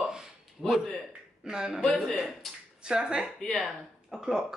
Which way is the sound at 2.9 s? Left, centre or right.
Centre.